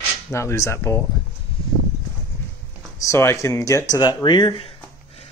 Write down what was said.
Not lose that bolt. So I can get to that rear.